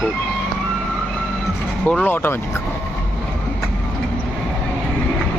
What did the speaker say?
Full automatic.